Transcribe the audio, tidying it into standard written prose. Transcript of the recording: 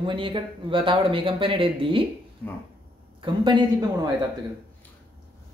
තුන්වෙනි එක වතාවට මේ කම්පැනිට එද්දී කම්පැනි තිබ්බේ මොන වගේ තත්ත්වයකද?